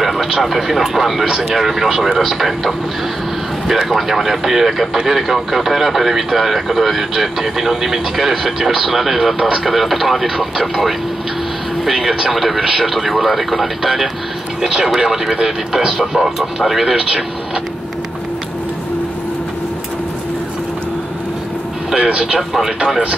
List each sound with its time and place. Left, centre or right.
0.0 s speech: centre
16.9 s speech: centre
21.9 s speech: right